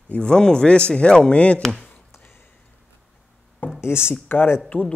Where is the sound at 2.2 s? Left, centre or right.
Left.